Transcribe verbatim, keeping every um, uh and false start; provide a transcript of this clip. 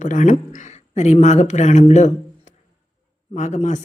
పురాణం. మరి మాఘపురాణంలో మాఘమాస.